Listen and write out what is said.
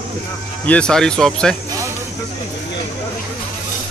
ये सारी शॉप्स हैं।